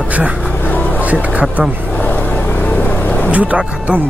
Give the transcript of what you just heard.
छ। सेट खत्तम, जुत्ता खत्तम।